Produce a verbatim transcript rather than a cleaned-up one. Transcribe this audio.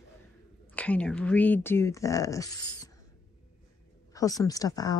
Kind of redo this. Pull some stuff out.